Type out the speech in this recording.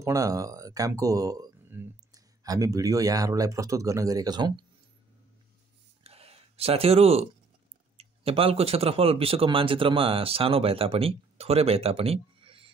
कामको हामी भिडियो यहाँहरूलाई प्रस्तुत गर्न गएका छौँ। साथीहरू, नेपालको क्षेत्रफल विश्वको मानचित्रमा सानो भए तापनि, थोरै भए तापनि।